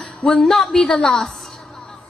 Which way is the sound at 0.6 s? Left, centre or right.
Centre.